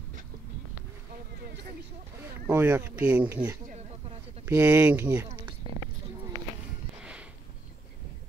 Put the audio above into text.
O, jak pięknie. Pięknie.